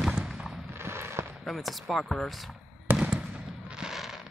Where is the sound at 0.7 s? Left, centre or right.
Right.